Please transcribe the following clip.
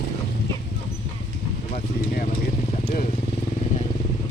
แต่ว่าสีแน่ว่าเฮ็ดจังซั่นเด้อแม่ใหญ่